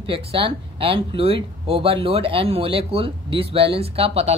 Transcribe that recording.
Infection and fluid overload and molecule disbalance का पता।